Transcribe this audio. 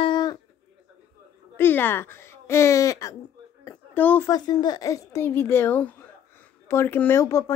Olá, estou fazendo este vídeo porque meu papai.